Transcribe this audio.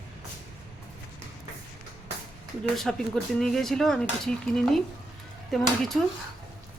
পুজোর শপিং করতে নিয়ে গিয়েছিলো, আমি কিছুই কিনিনি তেমন কিছু।